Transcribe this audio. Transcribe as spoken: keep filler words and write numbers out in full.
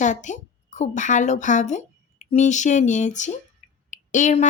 সাথে খুব ভালোভাবে মিশিয়ে নিয়েছি। এর।